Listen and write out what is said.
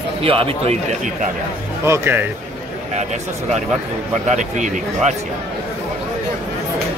Io abito in Italia. Ok. E adesso sono arrivato a guardare qui in Croazia.